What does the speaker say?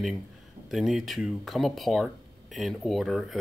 Meaning they need to come apart in order.